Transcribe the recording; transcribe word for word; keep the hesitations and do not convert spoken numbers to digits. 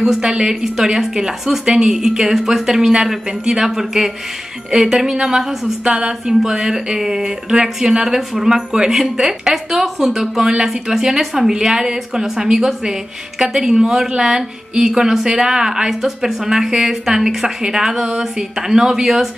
Gusta leer historias que la asusten y, y que después termina arrepentida porque eh, termina más asustada sin poder eh, reaccionar de forma coherente. Esto junto con las situaciones familiares, con los amigos de Catherine Morland y conocer a, a estos personajes tan exagerados y tan obvios.